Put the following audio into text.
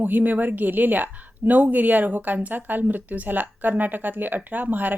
मोहिमेवर गेलेल्या 9 गिर्यारोहकांचा काल मृत्यू झाला. कर्नाटकातले 18, महाराष्ट्र.